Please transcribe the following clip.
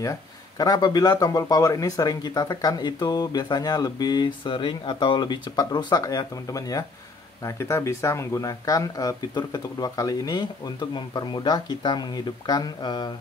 Ya. Karena apabila tombol power ini sering kita tekan, itu biasanya lebih sering atau lebih cepat rusak ya teman-teman ya. Nah, kita bisa menggunakan fitur ketuk dua kali ini untuk mempermudah kita menghidupkan.